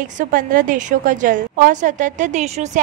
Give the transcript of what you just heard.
115 देशों का जल और 77 देशों से।